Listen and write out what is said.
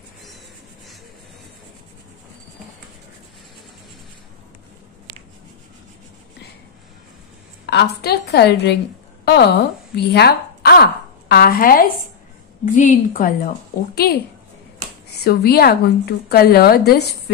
After coloring A, we have A. A has green color. Okay. So we are going to color this.